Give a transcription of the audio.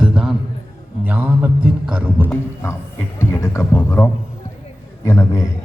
இதுதான் ஞானத்தின் கருவூலை நாம் எட்டி எடுக்க போகிறோம். எனவே.